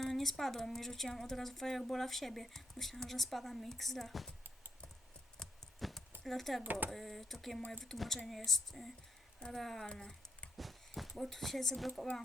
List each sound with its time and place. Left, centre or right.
0.0 s a woman's voice: centre
6.2 s a woman's voice: centre
6.6 s speech: right
6.9 s a woman's voice: centre
9.8 s speech: centre
10.6 s a sound: centre
11.2 s a woman's voice: centre